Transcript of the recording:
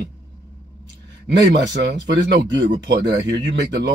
Nay, my sons, for there's no good report that I hear. You make the Lord.